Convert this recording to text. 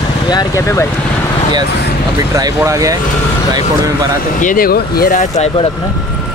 We are capable. Yes, अभी tripod आ गया है, ट्राइपॉड में बनाते हैं। ये देखो, ये रहा ट्राइपॉड अपना।